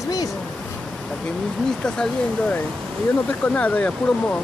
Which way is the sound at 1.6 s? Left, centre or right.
Centre.